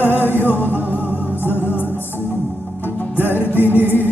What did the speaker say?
Yola zararsın derdini.